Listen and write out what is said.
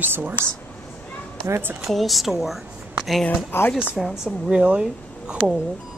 Source, and it's a cool store, and I just found some really cool